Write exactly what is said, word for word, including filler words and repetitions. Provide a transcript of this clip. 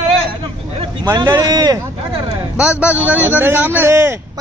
मंडळी. बस बस, उधर ही, उधर ही, सामने.